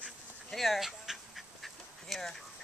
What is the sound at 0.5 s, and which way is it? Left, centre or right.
Speech, centre.